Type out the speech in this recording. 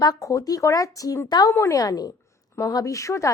বা ক্ষতি করার চিন্তাও মনে আনে, মহাবিশ্ব।